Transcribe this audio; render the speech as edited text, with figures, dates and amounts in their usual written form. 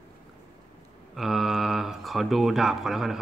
ขอดูดาบก่อนแล้วกันนะค